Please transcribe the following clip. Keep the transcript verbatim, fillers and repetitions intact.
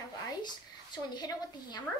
Have ice, so when you hit it with the hammer,